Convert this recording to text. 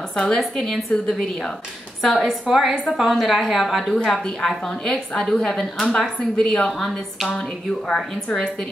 So let's get into the video. So as far as the phone that I have, I do have the iPhone X. I do have an unboxing video on this phone if you are interested.